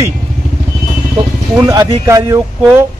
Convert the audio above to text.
तो उन अधिकारियों को।